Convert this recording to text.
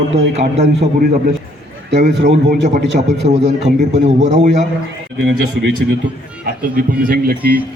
वाटतं एक 8-10 दिवसापूर्वीच आपल्या त्यावेळेस राहुल भाऊंच्या पाठीशी आपण सर्वजण खंबीरपणे उभं राहूया. दिनाच्या शुभेच्छा देतो. आत्ताच दीपकने सांगितलं की.